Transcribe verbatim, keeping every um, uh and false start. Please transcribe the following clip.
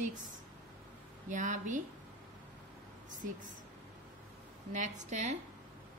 Six, यहाँ भी six. Next है।